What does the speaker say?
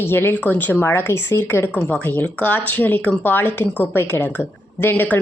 எழில் கொஞ்சம் அழகை சீர்கெடுக்கும் வகையில் காட்சியளிக்கும் பாலித்தீன் குப்பை கிடங்கு. திண்டுக்கல்.